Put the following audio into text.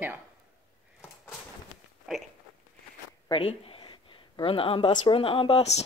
Now. Okay. Ready? We're on the ArmBus, we're on the ArmBus.